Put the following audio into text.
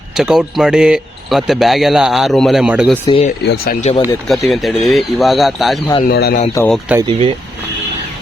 Checkout ಮಾಡಿ ಮತ್ತೆ bag ಎಲ್ಲ ಆ ರೂಮಲ್ಲೇ ಮಡಗಿಸಿ, ಇವಾಗ ಸಂಜೆ ಬಂದು ಎತ್ಕೋತೀವಿ ಅಂತ ಹೇಳಿದೀವಿ. ಇವಾಗ ತಾಜ್ ಮಹಲ್ ನೋಡೋಣ ಅಂತ ಹೋಗ್ತಾ ಇದ್ದೀವಿ.